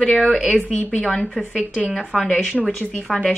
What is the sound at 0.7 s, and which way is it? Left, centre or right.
Speech, left.